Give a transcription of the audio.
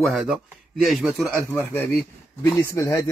هذا اللي عجبته راه الف مرحبا به. بالنسبة لهذه.